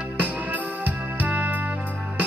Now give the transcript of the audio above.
(no speech)